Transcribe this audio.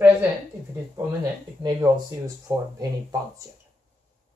Present, if it is prominent, it may be also used for venipuncture.